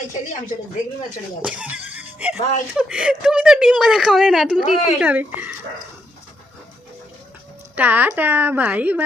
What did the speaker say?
খেলি আমি চলে বেগুন চলে যাচ্ছি, বাই। তুমি তো ডিম ভাজা খাবে না, তুমি কি কি খাবে? Tata, bye.